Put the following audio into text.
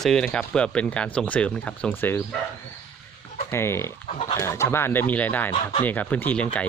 ซื้อนะครับ เพื่อเป็นการส่งเสริมนะครับส่งเสริม ให้ ชาวบ้านได้มีรายได้นะครับนี่ครับพื้นที่เลี้ยงไก่